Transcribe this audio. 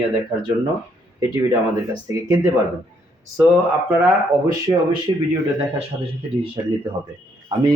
দেখার জন্য এই টিভিটা আমাদের কাছ থেকে কিনতে পারবেন। সো আপনারা অবশ্যই অবশ্যই ভিডিওটা দেখার সাথে সাথে ডিসিশন নিতে হবে। আমি।